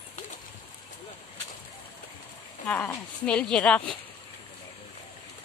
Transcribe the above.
Ah, smell giraffe.